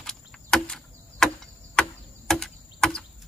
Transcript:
(no speech)